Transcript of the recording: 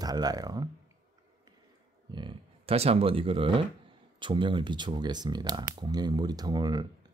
달라요. 예, 다시 한번 이거를 조명을 비춰보겠습니다. 공룡의 머리통을.